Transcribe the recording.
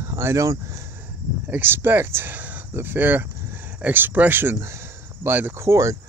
I don't expect the fair expression by the court.